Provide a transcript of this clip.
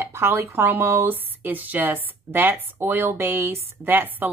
Polychromos is just, that's oil-based. That's the